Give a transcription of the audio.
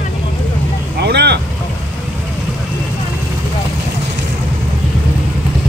आओ ना।